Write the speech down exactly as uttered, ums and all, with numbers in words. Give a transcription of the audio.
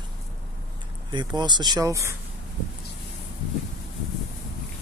Riposo shelf.